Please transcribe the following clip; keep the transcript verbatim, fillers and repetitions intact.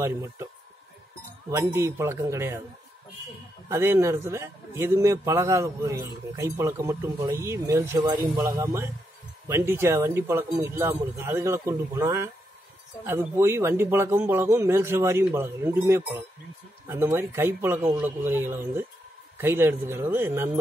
மட்டும், வண்டி பழக்கம் கிடையாது. அதே நேரத்தில் எதுவுமே பழகாத குதிரைகள் இருக்கும். கைப்பழக்கம் மட்டும் பழகி மேல் சவாரியும் பழகாமல் வண்டி ச வண்டி பழக்கமும் இல்லாமல் இருக்கும். அதுகளை கொண்டு போனால் அது போய் வண்டி பழக்கமும் பழகும், மேல் சவாரியும் பழகும், ரெண்டுமே பழகும். அந்த மாதிரி கைப்பழக்கம் உள்ள குதிரைகளை வந்து கையில் எடுத்துக்கிறது நன்மை.